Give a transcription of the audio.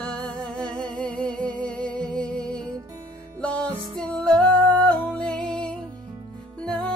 Lost and lonely.